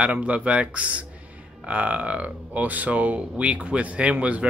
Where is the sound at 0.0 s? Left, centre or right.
Right.